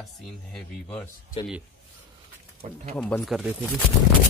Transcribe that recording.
Scene है viewers. चलिए पट्टा हम बंद कर देते हैं।